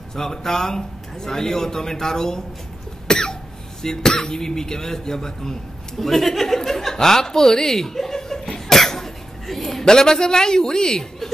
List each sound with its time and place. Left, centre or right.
0.1 s a man's voice: centre
3.1 s cough: centre
3.8 s a man's voice: centre